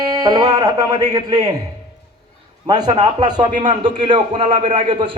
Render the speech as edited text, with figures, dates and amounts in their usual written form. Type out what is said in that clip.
तलवार हातामध्ये घेतली. माणसानं आपला स्वाभिमान दुखिलो, कोणाला बी राग येतो.